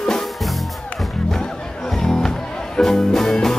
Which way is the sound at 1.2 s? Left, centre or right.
Centre.